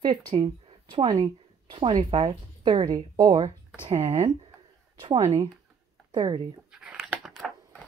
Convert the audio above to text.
15, 20, 25, 30, or 10, 20, 30.